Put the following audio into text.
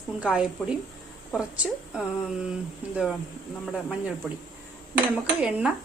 Spoon കായപ്പൊടിയും കുറച്ച് നമ്മുടെ മഞ്ഞൾപ്പൊടി. ഇനി നമുക്ക് എണ്ണ